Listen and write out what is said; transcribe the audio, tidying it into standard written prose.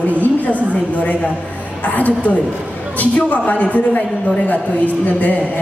우리 이미자 선생님 노래가 아주 또 기교가 많이 들어가 있는 노래가 또 있는데.